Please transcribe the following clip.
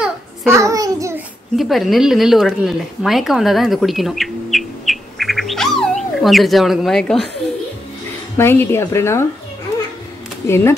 சரி, இங்கே பாரு, நெல்லு நெல்லு, ஒரு இடத்துல நெல்லு. மயக்கம் வந்தால் தான் இதை குடிக்கணும். வந்துருச்சா உனக்கு மயக்கம்? மயங்கிட்டியா அப்புறம்? என்ன?